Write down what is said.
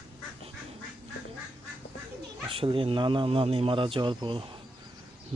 আসলে নানা নানি মারা যাওয়ার পর।